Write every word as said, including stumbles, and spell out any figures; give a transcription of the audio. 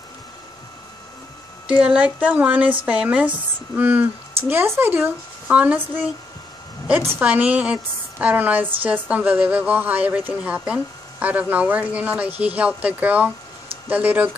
Do you like that Juan is famous? Mm, yes, I do. Honestly, it's funny. It's, I don't know, it's just unbelievable how everything happened out of nowhere. You know, like he helped the girl, the little